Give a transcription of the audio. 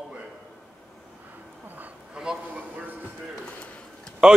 Come off the, where's the stairs? Oh,